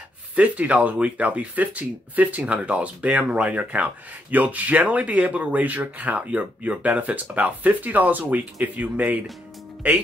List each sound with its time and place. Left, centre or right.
0.4 s speech: right